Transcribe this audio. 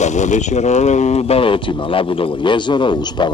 Vodeće role u baletima Labudovo jezero, Uspava.